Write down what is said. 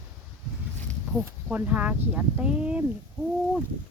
ผู้คนหาเขียดเต็มอยู่พูน